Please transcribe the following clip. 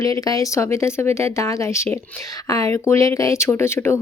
কুলের গায়ে সবেদা সবেদা দাগ আসে, আর কুলের গায়ে ছোট ছোট।